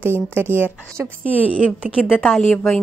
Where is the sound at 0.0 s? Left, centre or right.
Right.